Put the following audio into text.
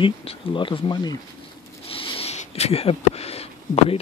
Need a lot of money. If you have great